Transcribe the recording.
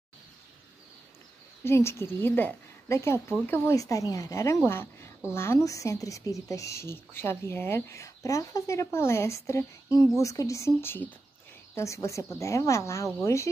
Gente querida, daqui a pouco eu vou estar em Araranguá, lá no Centro Espírita Chico Xavier, para fazer a palestra Em Busca de Sentido. Então, se você puder, vá lá hoje.